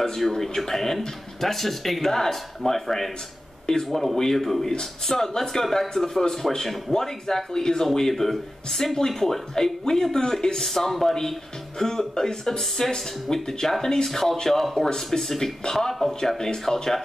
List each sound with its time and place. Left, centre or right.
0.2 s speech: centre